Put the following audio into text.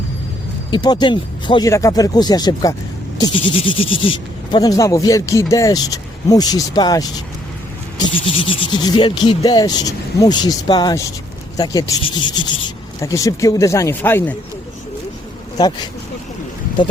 I potem wchodzi taka perkusja szybka. Potem znowu wielki deszcz musi spaść. Wielki deszcz musi spaść. Takie szybkie uderzanie, fajne. Tak. To.